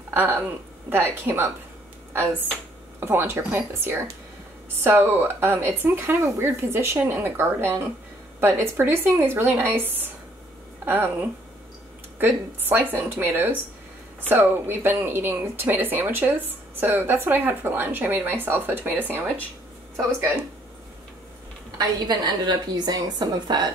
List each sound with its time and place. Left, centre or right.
0.1 s speech: right
3.0 s speech: right
21.7 s a woman's voice: right